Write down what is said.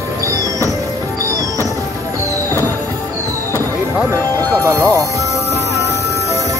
800, that's not bad at all.